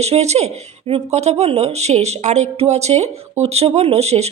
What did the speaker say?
হয়েছে? রূপকথা বলল, শেষ, আর একটু আছে। উৎস বলল, শেষ।